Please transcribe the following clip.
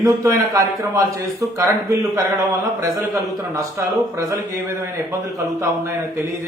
వినూత్నమైన కార్యక్రమాలు చేస్తూ కరెంట్ బిల్లు పెరగడం వల్ల ప్రజలు కలుగుతున్న నష్టాలు, ప్రజలకు ఏ విధమైన ఇబ్బందులు కలుగుతా ఉన్నాయని.